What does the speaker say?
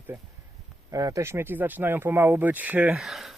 Te śmieci zaczynają pomału być.